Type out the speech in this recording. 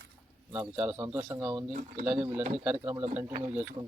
నాకు చాలా సంతోషంగా ఉంది. ఇలాగే వీళ్ళన్ని కార్యక్రమాలు కంటిన్యూ చేసుకుంటూ.